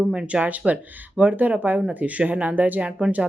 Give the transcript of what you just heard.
Improvement charge પર વળતર અપાયું નથી. શહેરના અંદાજે 8.